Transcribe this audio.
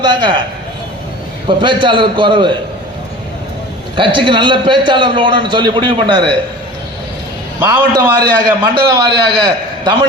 இருந்தாங்க. இப்ப பேச்சாளர் குறைவு. கட்சிக்கு நல்ல பேச்சாளர் வேணும்னு சொல்லி முடிவு பண்ணாரு. மாவட்டம் வாரியாக, மண்டல வாரியாக, தமிழ்.